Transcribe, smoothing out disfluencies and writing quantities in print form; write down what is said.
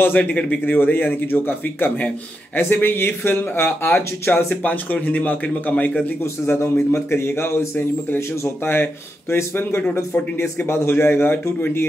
2000 ticket बिक्री हो रही है, यानी कि जो काफी कम है। ऐसे में ये फिल्म आज 4 से 5 करोड़ हिंदी मार्केट में कमाई कर ली, उससे ज्यादा उम्मीद मत करिएगा। और इस रेंज में कलेक्शन होता है तो इस फिल्म का टोटल 14 डेज के बाद हो जाएगा 228।